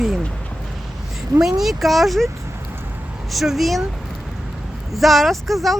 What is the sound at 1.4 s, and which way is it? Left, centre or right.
Speech, centre.